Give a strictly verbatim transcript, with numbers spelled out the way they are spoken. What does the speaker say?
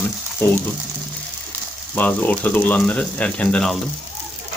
Oldu. Bazı ortada olanları erkenden aldım.